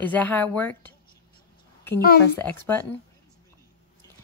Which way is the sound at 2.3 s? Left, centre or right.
Centre.